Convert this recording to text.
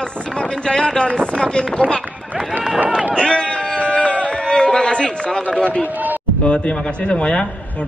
Semakin jaya dan semakin kompak. Terima kasih, salam satu hati. Terima kasih semuanya.